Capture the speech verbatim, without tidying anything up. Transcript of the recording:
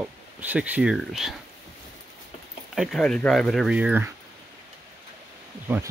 Six years. I try to drive it every year as much.